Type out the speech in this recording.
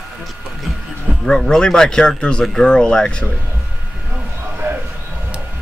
Really, my character's a girl, actually.